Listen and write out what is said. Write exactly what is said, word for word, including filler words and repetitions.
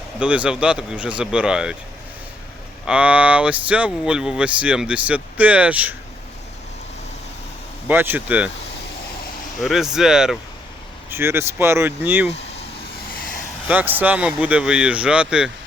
Дали завдаток і вже забирають. А ось ця Volvo V сімдесят теж. Бачите, резерв. Через пару днів так само буде виїжджати.